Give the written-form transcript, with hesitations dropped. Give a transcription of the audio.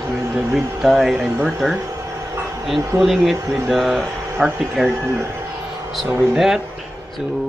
With the grid tie inverter and cooling it with the Arctic air cooler. So with that, to